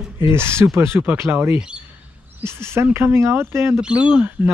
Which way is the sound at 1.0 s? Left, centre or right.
Right.